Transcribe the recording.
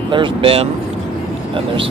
There's Ben, and there's